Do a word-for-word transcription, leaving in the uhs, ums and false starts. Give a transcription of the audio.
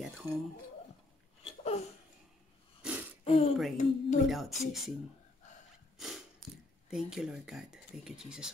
At home and pray without ceasing. Thank you, Lord God. Thank you, Jesus.